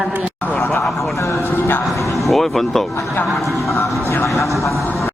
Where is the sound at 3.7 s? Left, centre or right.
Left.